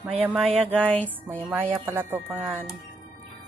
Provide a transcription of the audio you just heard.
Maya-maya guys, maya-maya pala to pangan.